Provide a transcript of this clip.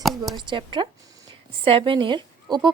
বয়স চ্যাপ্টার 7-এর।